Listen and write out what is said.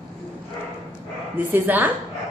This is a